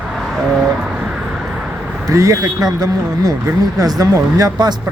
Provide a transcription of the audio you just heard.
Приехать к нам домой, ну, вернуть нас домой. У меня паспорт.